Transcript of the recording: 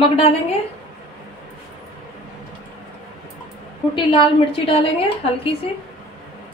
नमक डालेंगे, कुटी लाल मिर्ची डालेंगे हल्की सी।